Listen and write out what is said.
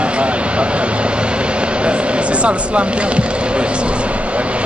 C'est ça le slam.